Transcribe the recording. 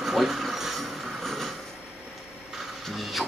Moi.